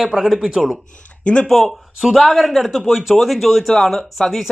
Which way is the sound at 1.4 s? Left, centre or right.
Centre.